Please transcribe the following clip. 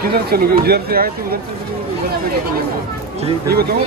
किधर चलोगे? इधर से आए थे उधर से चलोगे, उधर से निकलेंगे। ये बताओ।